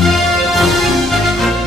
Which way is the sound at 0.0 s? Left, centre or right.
Centre.